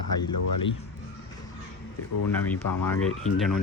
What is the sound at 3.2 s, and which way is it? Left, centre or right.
Speech, centre.